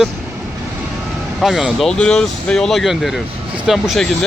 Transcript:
Kamyonu dolduruyoruz ve yola gönderiyoruz. Sistem bu şekilde.